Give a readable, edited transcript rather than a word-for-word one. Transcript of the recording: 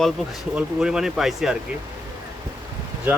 অল্প অল্প পরিমাণে পাইছি আর কি।